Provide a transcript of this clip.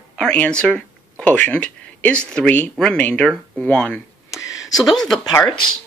Our answer quotient is 3 remainder 1. So those are the parts.